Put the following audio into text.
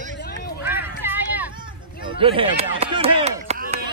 Good hands, Alex. Good hands.